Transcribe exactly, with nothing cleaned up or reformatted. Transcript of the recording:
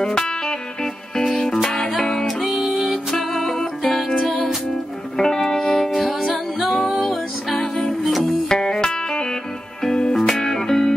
I don't need no doctor, 'cause I know what's ailing me.